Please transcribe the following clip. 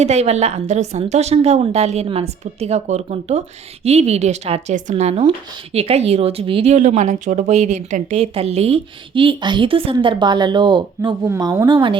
దయ వల్ల అందరూ సంతోషంగా ఉండాలి అని మనస్ఫూర్తిగా కోరుకుంటూ ఈ వీడియో స్టార్ట్ చేస్తున్నాను. ఇక ఈరోజు వీడియోలో మనం చూడబోయేది ఏంటంటే, తల్లి, ఈ 5 సందర్భాలలో నువ్వు మౌనం అనే